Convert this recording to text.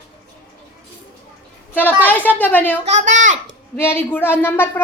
ચલો, કયો શબ્દ બન્યો? કબાટ. Very good. Number.